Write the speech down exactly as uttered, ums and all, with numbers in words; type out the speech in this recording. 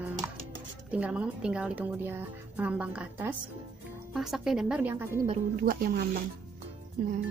Tinggal tinggal ditunggu dia mengambang ke atas, masak deh, dan baru diangkat. Ini baru dua yang mengambang. Nah.